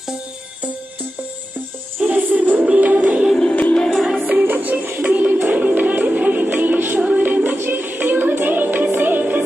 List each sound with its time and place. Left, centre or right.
2.0 s music: centre
2.3 s music: right
3.3 s music: left
3.9 s music: centre
4.5 s music: right
5.0 s music: right
7.0 s music: right